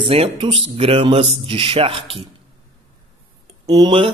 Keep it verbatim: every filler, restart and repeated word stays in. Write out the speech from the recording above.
Trezentos gramas de charque, uma.